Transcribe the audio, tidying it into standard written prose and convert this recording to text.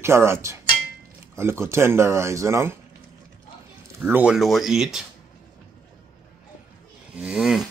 Carrot, a little tenderize, you know. Low, low heat.